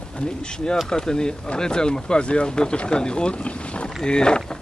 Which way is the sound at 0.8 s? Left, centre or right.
Centre.